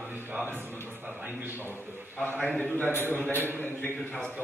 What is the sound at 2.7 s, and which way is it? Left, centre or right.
A man's voice, left.